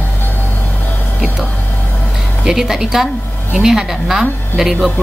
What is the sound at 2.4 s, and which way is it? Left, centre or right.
A woman's voice, centre.